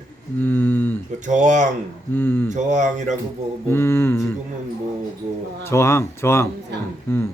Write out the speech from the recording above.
그 저항, 저항이라고 뭐 지금은 뭐 저항, 저항.